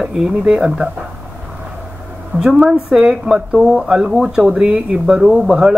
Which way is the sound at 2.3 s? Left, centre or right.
Centre.